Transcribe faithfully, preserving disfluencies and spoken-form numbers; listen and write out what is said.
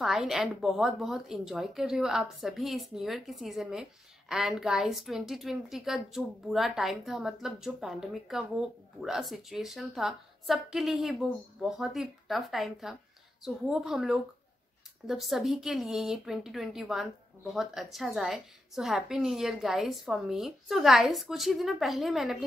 Fine and बहुत बहुत enjoy कर रहे हो आप सभी इस न्यू ईयर के सीज़न में। And guys, twenty twenty का जो बुरा टाइम था, मतलब जो पैंडमिक का वो बुरा सिचुएशन था, सबके लिए ही वो बहुत ही टफ टाइम था। सो होप हम लोग मतलब सभी के लिए ये twenty twenty one बहुत अच्छा जाए। So happy new year guys for me. So guys, कुछ ही दिनों पहले मैंने अपने